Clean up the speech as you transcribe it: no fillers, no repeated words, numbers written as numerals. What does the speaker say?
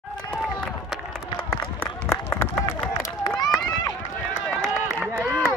いや、いいよ。